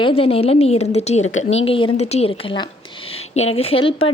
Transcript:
வேதனையில் நீ இருந்துட்டு இருக்க, நீங்கள் இருந்துட்டு இருக்கலாம். எனக்கு ஹெல்ப்.